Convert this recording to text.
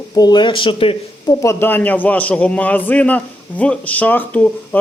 Полегшити попадання вашого магазина в шахту.